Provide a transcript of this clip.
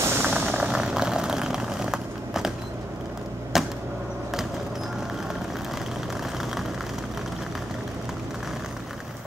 (no speech)